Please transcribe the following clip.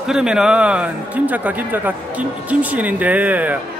그러면은 김 작가, 김 작가, 김 시인인데.